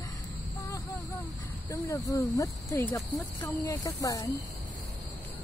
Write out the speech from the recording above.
Đúng là vườn mít thì gặp mít không nghe các bạn.